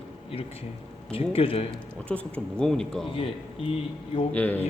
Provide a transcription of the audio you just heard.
이렇게 제껴져요. 어쩔 수 없죠. 무거우니까. 이게 예.